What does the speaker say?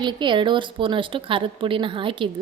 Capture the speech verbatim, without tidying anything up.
ಎರಡೂವರೆ ಸ್ಪೂನಷ್ಟು ಖಾರದ ಪುಡಿನ ಹಾಕಿದ್ವಿ.